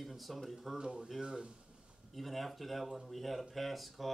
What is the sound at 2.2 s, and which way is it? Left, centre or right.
Speech, centre.